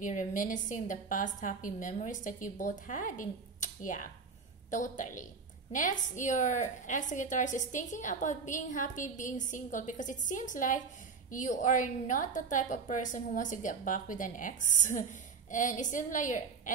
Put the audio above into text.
Be reminiscing the past happy memories that you both had in, yeah, totally. Next, your ex Sagittarius is thinking about being happy being single, because it seems like you are not the type of person who wants to get back with an ex. And it seems like your